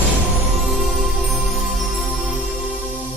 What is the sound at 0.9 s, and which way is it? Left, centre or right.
Music, centre.